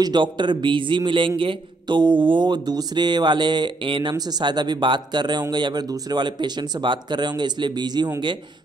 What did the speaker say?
कुछ doctor busy मिलेंगे तो वो दूसरे वाले एएनएम से शायद अभी बात कर रहे होंगे या फिर दूसरे वाले पेशेंट से बात कर रहे होंगे, इसलिए बिजी होंगे।